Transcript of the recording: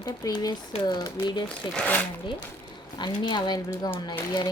అంటే previous videos check చేయండి, అన్నీ అవైలబుల్గా ఉన్నాయి. ఇయర్.